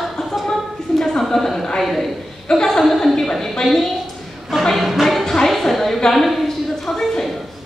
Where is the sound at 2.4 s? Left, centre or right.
Centre.